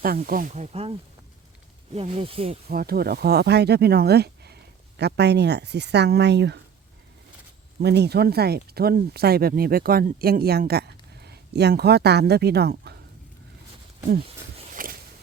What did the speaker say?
ตั้งกล้องข่อยพัง ยังเลยเชกขอโทษขออภัยด้วยพี่น้องเอ้ย กลับไปนี่แหละสิสั่งไม่อยู่ มื้อนี้ทนใส่แบบนี้ไปก่อนเอียงเอียงกะ เอียงข้อตามเด้อพี่น้อง